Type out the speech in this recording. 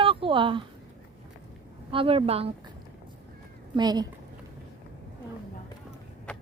Ako ah. Power bank. May.